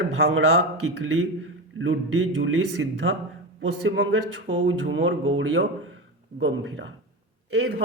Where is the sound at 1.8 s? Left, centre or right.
Right.